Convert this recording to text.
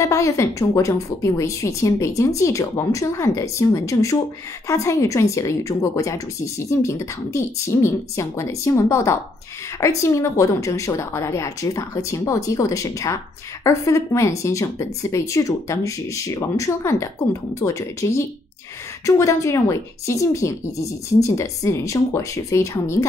在8月份，中国政府并未续签北京记者王春汉的新闻证书。他参与撰写了与中国国家主席习近平的堂弟齐明相关的新闻报道，而齐明的活动正受到澳大利亚执法和情报机构的审查。而 Philip Wan 先生本次被驱逐，当时是王春汉的共同作者之一。中国当局认为，习近平以及其亲戚的私人生活是非常敏感。